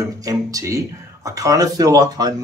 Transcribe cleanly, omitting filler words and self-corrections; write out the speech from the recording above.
Empty. I kind of feel like I